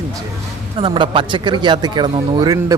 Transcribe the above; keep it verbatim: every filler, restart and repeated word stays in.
നമ്മുടെ പച്ചക്കറിക്കകത്ത് കിടന്നൊന്ന് ഉരുണ്ട്.